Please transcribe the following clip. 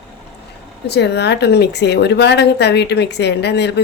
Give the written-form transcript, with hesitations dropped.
ചെറുതായിട്ടൊന്ന് മിക്സ് ചെയ്യുക. ഒരുപാടങ്ങ് തവിയിട്ട് മിക്സ് ചെയ്യേണ്ട, ചിലപ്പോൾ.